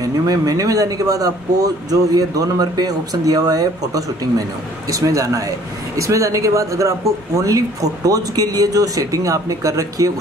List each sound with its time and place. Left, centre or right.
0.0 s speech: right